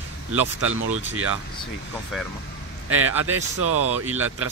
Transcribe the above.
L'oftalmologia. Sì, confermo. E adesso il